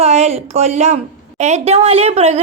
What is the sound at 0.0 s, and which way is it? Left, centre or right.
Speech, right.